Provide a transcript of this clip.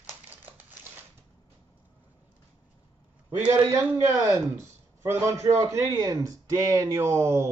We got a Young Guns for the Montreal Canadiens, Daniel